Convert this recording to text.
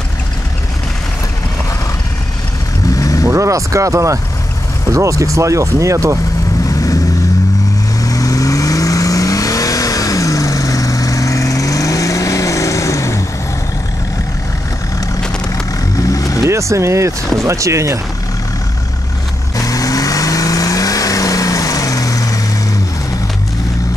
Уже раскатано, жестких слоев нету. Вес имеет значение.